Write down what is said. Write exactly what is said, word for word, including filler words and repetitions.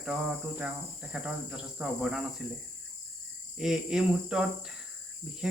ক্ষেত্ৰতো তেওঁ তেখেতৰ যথেষ্ট অৱদান আছিলে। এই এই মুহূৰ্তত বিশেষ।